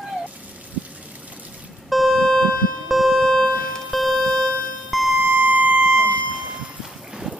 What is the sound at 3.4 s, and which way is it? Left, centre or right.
Music, left.